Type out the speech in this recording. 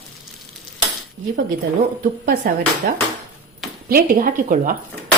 ಇವಾಗ ಇದನ್ನು ತುಪ್ಪ ಸವರಿದ ಪ್ಲೇಟಿಗೆ ಹಾಕಿಕೊಳ್ಳುವ.